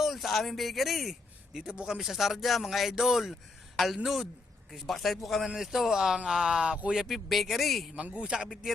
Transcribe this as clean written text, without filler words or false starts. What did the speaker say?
Sa aming bakery. Dito po kami sa Sharjah, mga idol. Alnud. Backside po kami nito ang Kuya Pip Bakery, Manggusa Cafeteria.